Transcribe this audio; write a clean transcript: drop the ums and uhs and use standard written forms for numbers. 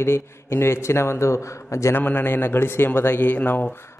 ಇನ್ನೂ ಹೆಚ್ಚಿನ ಒಂದು ಜನಮನ್ನಣೆಯನ್ನು ಗಳಿಸಿ ಎಂಬುದಾಗಿ ನಾವು.